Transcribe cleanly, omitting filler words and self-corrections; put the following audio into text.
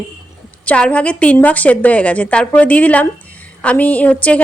4 ভাগে 3 ভাগ সেদ্ধ হয়ে গেছে। তারপরে দিয়ে দিলাম আমি হচ্ছে।